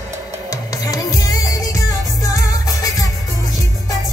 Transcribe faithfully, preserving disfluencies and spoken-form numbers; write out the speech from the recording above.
사는 게 의미가 없어. 왜 자꾸 힘 빠지.